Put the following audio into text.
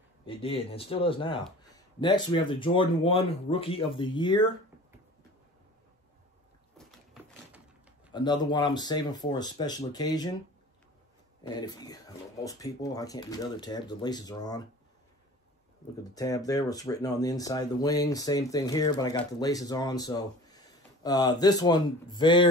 It did, and still does now. Next, we have the Jordan 1 Rookie of the Year. Another one I'm saving for a special occasion. And if you, I know most people, I can't do the other tab, the laces are on. Look at the tab there, what's written on the inside of the wing. Same thing here, but I got the laces on. So this one, very,